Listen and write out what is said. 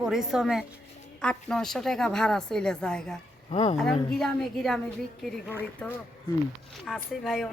পরিশ্রমে 800-900 টাকা ভাড়া চলে জায়গা। আর এখন গ্রামে গ্রামে বিক্রি করি তো। আছি ভাই।